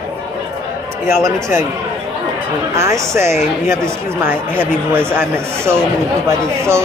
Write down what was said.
Y'all, let me tell you, when I say, you have to excuse my heavy voice, I met so many people. I did so